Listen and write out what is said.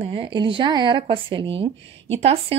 Né? Ele já era com a Celine e está sendo